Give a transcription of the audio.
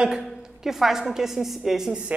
Que faz com que esse inseto